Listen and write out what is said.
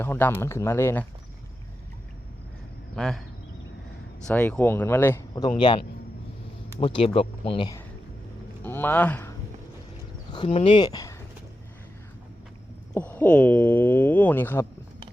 เขาดำมันขึ้นมาเลยนะ มา ใส่โค้งขึ้นมาเลยไม่ต้องย่าน เมื่อเก็บดอกมองนี่ มา ขึ้นมานี่ โอ้โห นี่ครับ